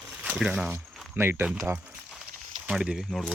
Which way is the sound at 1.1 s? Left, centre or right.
Right.